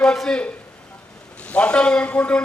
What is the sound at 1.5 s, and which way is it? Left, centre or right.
Speech, centre.